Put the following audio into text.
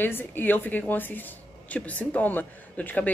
E eu fiquei com esse tipo sintoma, dor de cabeça.